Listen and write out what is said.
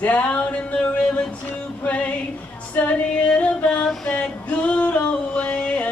Down in the river to pray, studying about that good old way.